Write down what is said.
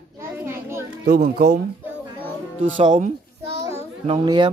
ទូលបង្គំទូសូមក្នុងនាម។